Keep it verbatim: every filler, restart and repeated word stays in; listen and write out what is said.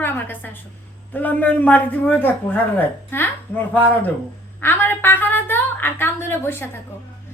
আমার কাছে আসো। তাহলে আমি ওই মাটিতে বসে থাকবো সারা রাত। হ্যাঁ, তোমার পাহারা দেবো। আমার পাহারা দাও আর কান ধরে বসে থাকো।